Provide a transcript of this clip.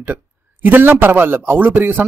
இதெல்லாம் பரவாயில்ல, அவ்வளவு பெரிய சண்டை.